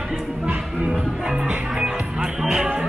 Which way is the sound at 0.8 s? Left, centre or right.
Centre.